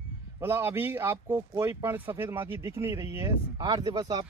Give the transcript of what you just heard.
मतलब अभी आपको कोई पण सफेद माखी दिख नहीं रही है। 8 दिवस आप।